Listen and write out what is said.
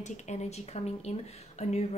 Energy coming in, a new